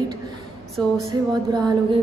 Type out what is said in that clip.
सो उससे बहुत बुरा हाल हो गया।